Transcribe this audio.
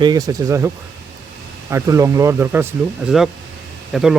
হয়ে গেছে। আচ্ছা যাই হোক, আর একটু লং লওয়ার দরকার ছিল। আচ্ছা যাক, এত।